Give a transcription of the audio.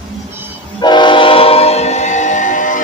(no speech)